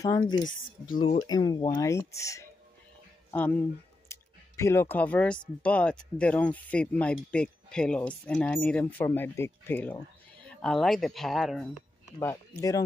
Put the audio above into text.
Found this blue and white pillow covers, but they don't fit my big pillows, and I need them for my big pillow. I like the pattern, but they don't.